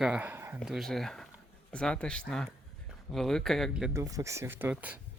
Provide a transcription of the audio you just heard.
Така дуже затишна, велика, як для дуплексів тут.